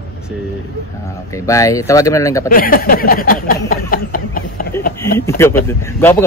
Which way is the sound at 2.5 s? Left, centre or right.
Left.